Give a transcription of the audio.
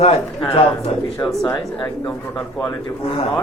হ্যাঁ, বিশাল সাইজ, একদম total quality full.